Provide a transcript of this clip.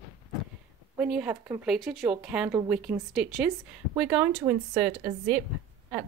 When you have completed your candlewicking stitches, we're going to insert a zip at